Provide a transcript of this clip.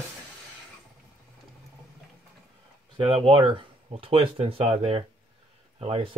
See how that water will twist inside there. And like I said,